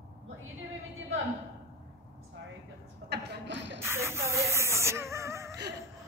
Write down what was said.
What are you doing with your bum? Sorry, got to put my phone back up. So sorry, everybody.